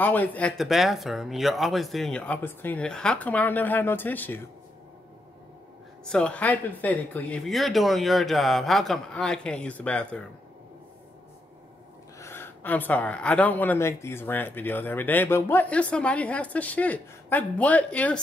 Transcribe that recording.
Always at the bathroom, and you're always there and you're always cleaning it. How come I don't never have no tissue? So hypothetically, if you're doing your job, how come I can't use the bathroom? I'm sorry, I don't want to make these rant videos every day, but what if somebody has to shit? Like, what if